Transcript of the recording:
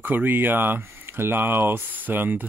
Korea, Laos and